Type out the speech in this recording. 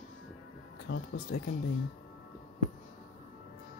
Cannot put they can be.